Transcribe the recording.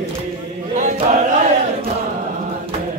बड़ा अरमान।